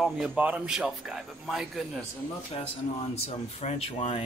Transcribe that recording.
Call me a bottom shelf guy, but my goodness, I'm not passing on some French wine.